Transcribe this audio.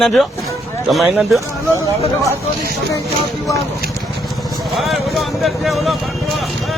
જો તમે અહીંના જો.